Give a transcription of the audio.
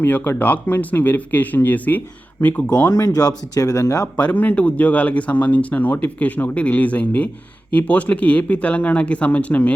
మీ యొక్క డాక్యుమెంట్స్ని వెరిఫికేషన్ చేసి మీకు గవర్నమెంట్ జాబ్స్ ఇచ్చే విధంగా పర్మనెంట్ ఉద్యోగాలకి సంబంధించిన నోటిఫికేషన్ ఒకటి రిలీజ్ అయింది. ఈ పోస్టులకి ఏపీ, తెలంగాణకి సంబంధించిన.